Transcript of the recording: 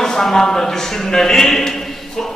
Zamanda düşünmeli.